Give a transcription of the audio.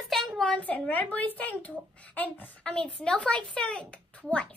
Tank once and Red Boy's tank, and I mean Snowflake's tank twice.